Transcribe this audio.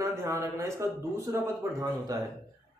ध्यान रखना, इसका दूसरा पद प्रधान होता है।